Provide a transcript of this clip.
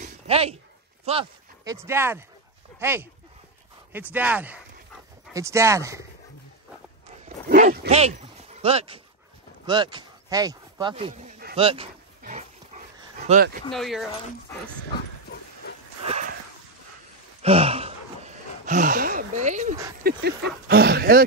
Hey, Fluff, it's Dad. Hey, it's Dad. It's Dad. Hey, look. Look. Hey, Fluffy, look. Look. No, you're on this. Good job, babe. Hey, look.